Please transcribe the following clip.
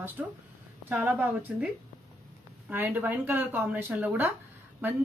Cost చాలా బాగా వచ్చింది. And wine colour combination లో కూడా మంచి.